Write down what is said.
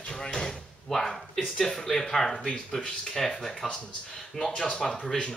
Wow, it's definitely apparent that these butchers care for their customers, not just by the provision